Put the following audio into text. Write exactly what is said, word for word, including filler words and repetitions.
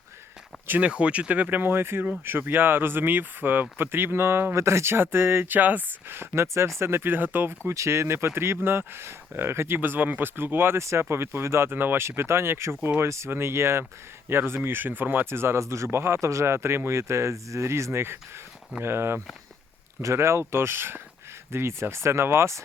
Чи не хочете ви прямого ефіру, щоб я розумів, е, потрібно витрачати час на це все, на підготовку, чи не потрібно. Е, Хотів би з вами поспілкуватися, повідповідати на ваші питання, якщо в когось вони є. Я розумію, що інформації зараз дуже багато вже отримуєте з різних е, джерел. Тож дивіться, все на вас.